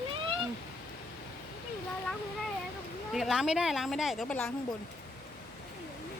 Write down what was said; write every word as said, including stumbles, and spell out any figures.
เราล้างมือได้แล้วตรงนี้ ล้างไม่ได้ล้างไม่ได้ต้องไปล้างข้างบน